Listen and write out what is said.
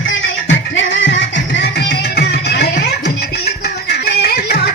கற்றவரா தன்னானே நானே. வினை தீர்க்கும் நானே.